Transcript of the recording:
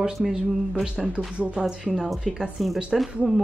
Gosto mesmo bastante do resultado final, fica assim bastante volumoso.